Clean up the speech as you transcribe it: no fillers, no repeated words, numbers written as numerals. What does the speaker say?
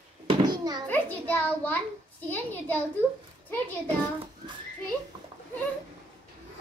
First you tell one, second you tell two, third you tell three.